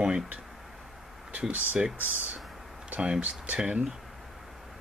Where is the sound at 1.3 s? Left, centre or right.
Right.